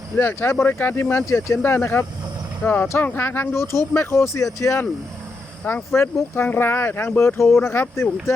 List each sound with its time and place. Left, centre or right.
0.2 s speech: left
5.9 s speech: left